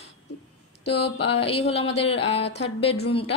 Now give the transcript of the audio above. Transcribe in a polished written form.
তো এই হলো আমাদের থার্ড বেডরুমটা।